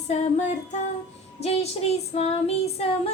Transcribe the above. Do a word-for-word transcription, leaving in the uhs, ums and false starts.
Samartha, Jai Shri Swami Samarth.